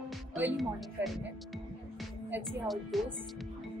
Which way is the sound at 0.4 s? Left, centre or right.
Centre.